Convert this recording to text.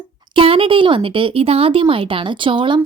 കാനഡയിൽ വന്നിട്ട് ഇതാദ്യമായിട്ടാണ് ചോളം.